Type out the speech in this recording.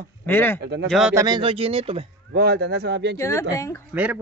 Mire, yo también soy chinito, ve. Vos el tenés más bien chinito. Yo no tengo. Mire.